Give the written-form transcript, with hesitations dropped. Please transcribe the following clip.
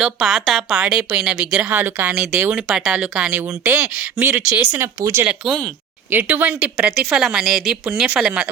పాత పాడైపోయిన విగ్రహాలు కానీ దేవుని పటాలు కానీ ఉంటే మీరు చేసిన పూజలకు ఎటువంటి ప్రతిఫలం అనేది పుణ్యఫలం.